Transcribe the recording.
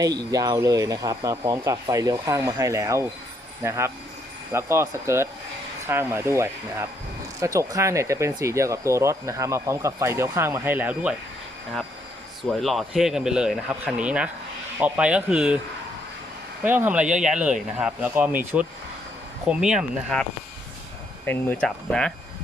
อีกยาวเลยนะครับ มาพร้อมกับไฟเลี้ยวข้างมาให้แล้วนะครับ แล้วก็สเกิร์ตข้างมาด้วยนะครับ กระจกข้างเนี่ยจะเป็นสีเดียวกับตัวรถนะครับ มาพร้อมกับไฟเลี้ยวข้างมาให้แล้วด้วยนะครับ สวยหล่อเท่กันไปเลยนะครับคันนี้นะ ออกไปก็คือ ไม่ต้องทำอะไรเยอะแยะเลยนะครับ แล้วก็มีชุดโครเมียมนะครับ เป็นมือจับนะ